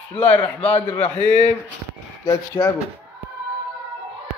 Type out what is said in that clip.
Bismillahi raxmaani raxiim. Yaa tijaabo.